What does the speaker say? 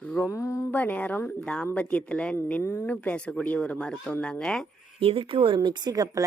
ரொம்ப நேரம் தாம்பத்தியத்தில் நின்று பேசக்கூடிய ஒரு மருத்துவம் தாங்க. இதுக்கு ஒரு மிக்சி கப்பில்.